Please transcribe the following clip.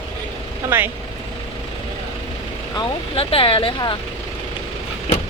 ทำไม เอาแล้วแต่เลยค่ะ